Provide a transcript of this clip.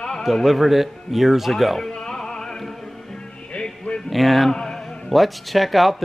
Delivered it years ago. And let's check out